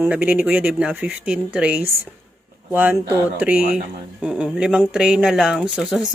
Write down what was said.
Nabili ni Kuya Dave na 15 trays. 1, 2, 3, limang tray na lang. So, sa